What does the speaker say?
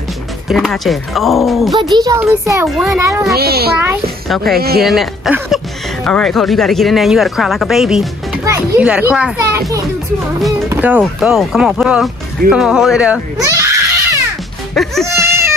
Get in the high chair. Oh. But DJ only said one. I don't have to cry. Okay, get in there. All right, Cody, you got to get in there and you got to cry like a baby. But you got to cry. Said I can't do two on him. Go, go. Come on, put on. Come on, hold it up.